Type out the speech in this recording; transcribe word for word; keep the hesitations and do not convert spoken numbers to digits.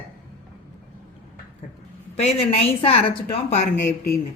இப்போ இதை நைஸாக அரைச்சிட்டோம் பாருங்கள் எப்படின்னு.